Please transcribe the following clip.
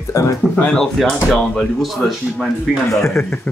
Einen auf die Hand gehauen, weil die wusste, dass ich mit meinen Fingern da reingehe.